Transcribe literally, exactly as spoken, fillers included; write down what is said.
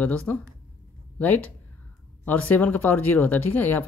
दोस्तों, राइट। और सेवन का पावर जीरो होता है, ठीक है। यहाँ।